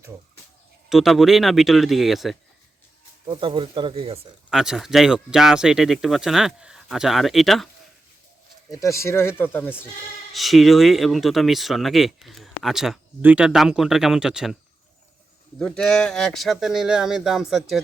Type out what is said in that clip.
তোতাপুরি না বিটলের দিকে গেছে? তোতাপুরির তরফই গেছে। আচ্ছা, যাই হোক, যা আছে এটাই দেখতে পাচ্ছেন। হ্যাঁ, আচ্ছা, আর এটা? এটা শিরোহী তোতা মিশ্রিত। শিরোহী এবং তোতা মিশ্রণ নাকি? আচ্ছা, দুইটার দাম কোনটার কেমন চাচ্ছেন? দুইটা একসাথে নিলে আমি দাম চাচ্ছি।